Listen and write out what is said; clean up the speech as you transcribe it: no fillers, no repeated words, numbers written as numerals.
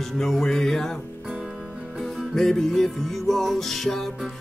No way out. Maybe if you all shout.